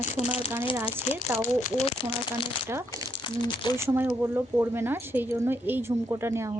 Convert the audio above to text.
সোনার কানের আছে, তাও ও সোনার কানেরটা ওই সময় ও বললো পরবে না, সেই জন্য এই ঝুমকোটা নেওয়া।